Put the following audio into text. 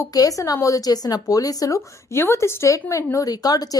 Case నమోదు చేసిన పోలీసులు యువతి స్టేట్మెంట్ ను రికార్డు.